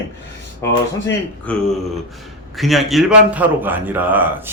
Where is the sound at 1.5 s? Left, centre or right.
Centre.